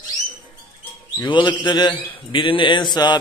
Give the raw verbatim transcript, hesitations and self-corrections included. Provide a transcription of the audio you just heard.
Yuvalıkları birini en sağa,